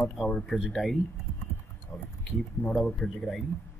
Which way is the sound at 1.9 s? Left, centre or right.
Centre.